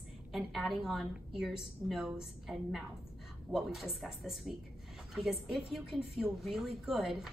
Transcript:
and adding on ears, nose, and mouth, what we've discussed this week. Because if you can feel really good